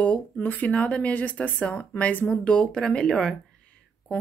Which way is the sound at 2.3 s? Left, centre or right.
Centre.